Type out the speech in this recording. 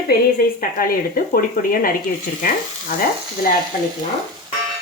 பெரிய சைஸ் தக்காளி எடுத்து பொடி பொடியாக நறுக்கி வச்சுருக்கேன். அதை இதில் ஆட் பண்ணிக்கலாம்.